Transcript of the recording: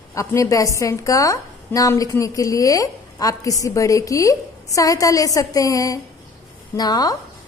अपने best friend का नाम लिखने के लिए आप किसी बड़े की सहायता ले सकते हैं। Now.